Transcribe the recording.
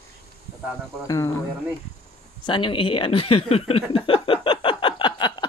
Tatanan ko lang si Bro Ernie. Saan yung ihian?